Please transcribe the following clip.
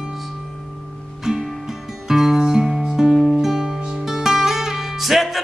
Set the